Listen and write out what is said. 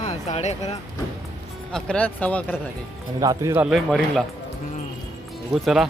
11:30, 11, 11:15 झाले. आणि रात्री चाललोय मरीनला. बघू चला.